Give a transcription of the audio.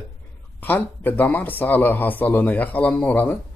Kalp ve damar sağlığı hastalığına yakalanma oranı.